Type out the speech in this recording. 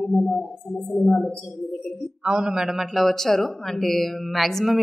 ఏమైనా సమస్యలు ఉన్న వాళ్ళు వచ్చారు మీ దగ్గరికి? అవును మేడం, అట్లా వచ్చారు. అంటే మ్యాక్సిమం.